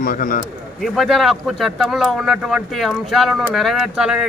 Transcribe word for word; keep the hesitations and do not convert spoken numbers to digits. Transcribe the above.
విభజన హక్కు చట్టంలో ఉన్నటువంటి అంశాలను నెరవేర్చాలని.